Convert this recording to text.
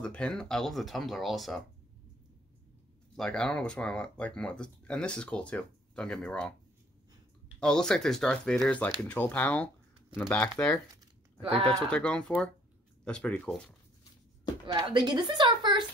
The pin. I love the tumbler also. Like, I don't know which one I like more. And this is cool too. Don't get me wrong. Oh, it looks like there's Darth Vader's like control panel in the back there. I think that's what they're going for. That's pretty cool. Wow. This is our first